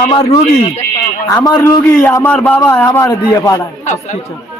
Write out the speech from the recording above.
আমার রুগী আমার বাবা আমার দিয়ে পাঠায় হসপিটাল।